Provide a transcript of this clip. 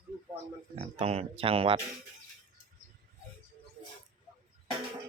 ต้องชั่งวัด